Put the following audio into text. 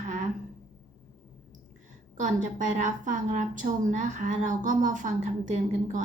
ก่อนจะไปรับฟังรับชมนะคะ เราก็มาฟังคำเตือนกันก่อน